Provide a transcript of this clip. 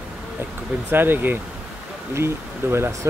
Ecco, pensare che lì dove la storia